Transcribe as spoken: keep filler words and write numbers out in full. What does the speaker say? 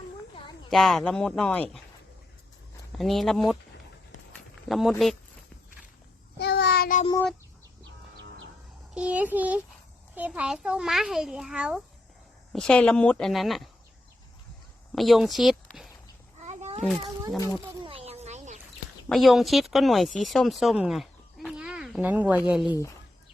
จ้าละมุดน้อย อันนี้ละมุด ละมุดเล็ก แต่ว่าละมุดที่ที่ที่ไผ่ส่งมาให้เขา ไม่ใช่ละมุดอันนั้นอะมะยงชิด อืมละมุด เป็นหน่วยยังไงเนี่ย มะยงชิดก็หน่วยสีส้มๆไง อันเนี้ย อันนั้นวัวยายลี